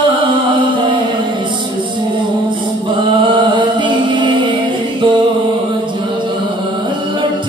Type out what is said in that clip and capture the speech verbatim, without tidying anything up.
है। वाली दो जहां।